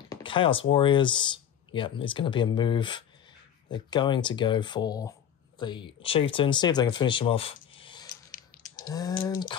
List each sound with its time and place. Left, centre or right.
0.1 s speech: centre
8.7 s a sound: centre
9.2 s speech: centre